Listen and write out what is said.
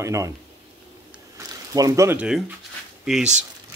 What I'm going to do is